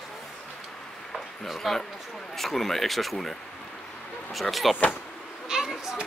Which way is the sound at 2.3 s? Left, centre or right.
Centre.